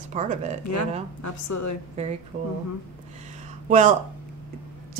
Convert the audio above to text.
Part of it, you know? Absolutely. Very cool. Well,